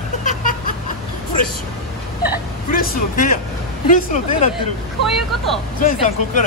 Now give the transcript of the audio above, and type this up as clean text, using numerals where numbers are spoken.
フレッシュ。フレッシュの手や。フレッシュの手になってる。こういうこと。ジャニーさん、ここから。